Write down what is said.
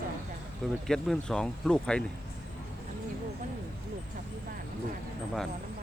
เปิดไป72,000ลูกไผนี่ อันนี้ลูกมันลูกขับที่บ้าน ลูกหน้าบ้าน